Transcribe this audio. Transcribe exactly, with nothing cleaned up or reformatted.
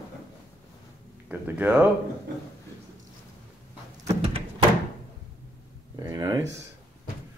Good to go. Very nice.